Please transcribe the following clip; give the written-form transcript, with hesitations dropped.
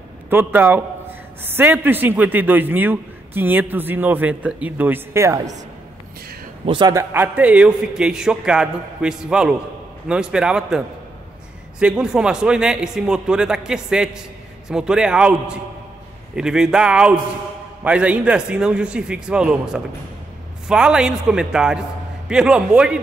Total, R$ 152.592. Moçada, até eu fiquei chocado com esse valor. Não esperava tanto. Segundo informações, né, esse motor é da Q7. Esse motor é Audi. Ele veio da Audi. Mas ainda assim não justifica esse valor, moçada. Fala aí nos comentários, pelo amor de